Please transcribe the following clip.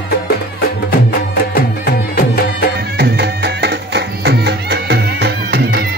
(no speech)